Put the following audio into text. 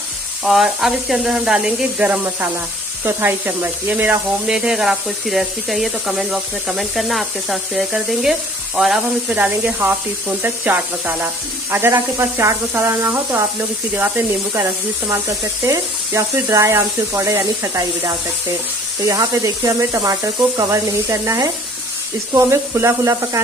और अब इसके अंदर हम डालेंगे गरम मसाला चौथाई चम्मच। ये मेरा होममेड है, अगर आपको इसकी रेसिपी चाहिए तो कमेंट बॉक्स में कमेंट करना, आपके साथ शेयर कर देंगे। और अब हम इसमें डालेंगे हाफ टी स्पून तक चाट मसाला। अगर आपके पास चाट मसाला ना हो तो आप लोग इसकी जगह पे नींबू का रस भी इस्तेमाल कर सकते हैं या फिर ड्राई आमचूर पाउडर यानी खटाई भी डाल सकते हैं। तो यहाँ पे देखिए हमें टमाटर को कवर नहीं करना है, इसको हमें खुला खुला पकाना।